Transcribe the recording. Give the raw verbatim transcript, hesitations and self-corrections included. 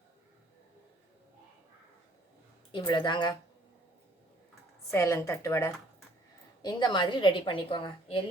இவ்வளோதாங்க சேலம் தட்டு வடை. இந்த மாதிரி ரெடி பண்ணிக்கோங்க.